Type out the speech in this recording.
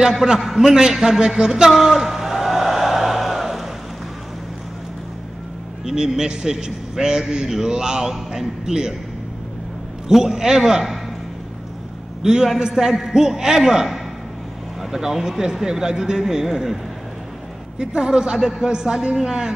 Yang pernah menaikkan mereka, betul? Ini message very loud and clear. Whoever, do you understand? Whoever. Ha, cakap orang putih sikit budak Judi ni. Kita harus ada kesalingan.